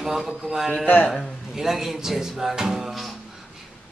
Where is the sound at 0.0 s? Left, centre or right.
Centre.